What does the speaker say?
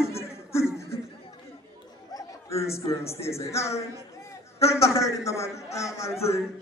Earl Square and stay side. Now, run back already, no man. Normal free.